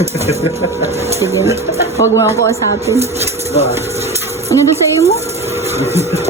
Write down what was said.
Sige. Huwag mo ako usapin. Ano ba sa mo?